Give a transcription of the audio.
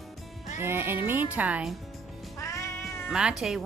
And in the meantime, Monte